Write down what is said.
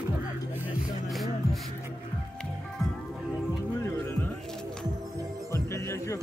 Коньячка налила, Под коньячок.